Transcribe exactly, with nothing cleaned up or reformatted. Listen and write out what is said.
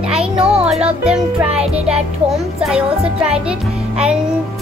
I know all of them tried it at home, so I also tried it and.